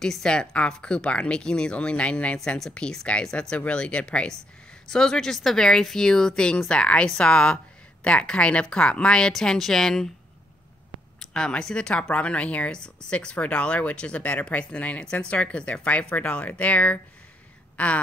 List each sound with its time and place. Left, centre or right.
0.0 s speech: centre
11.1 s a woman's voice: centre